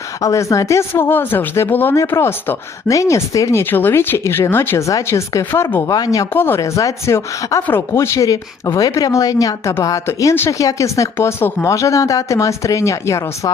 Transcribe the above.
Але знайти свого завжди було непросто. Нині стильні чоловічі і жіночі зачіски, фарбування, колоризацію, афрокучері, випрямлення та багато інших якісних послуг може надати майстриня Ярослава.